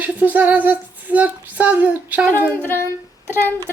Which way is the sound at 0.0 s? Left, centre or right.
Centre.